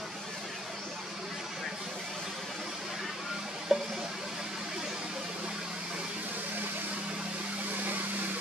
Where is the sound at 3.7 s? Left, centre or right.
Centre.